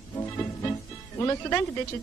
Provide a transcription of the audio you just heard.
Uno studente d'eccezione.